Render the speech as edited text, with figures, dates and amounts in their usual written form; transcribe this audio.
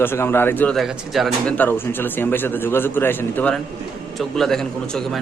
দর্শক, আমরা আরেক জোড়া দেখাচ্ছি, যারা নেবেন তারা অবশ্যই ইনশাআল্লাহ সিএম ভাইয়ের সাথে যোগাযোগ করে এসে নিতে পারেন। চোখগুলো দেখেন, কোনো চোখে।